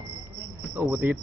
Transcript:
ตู้บ่ติด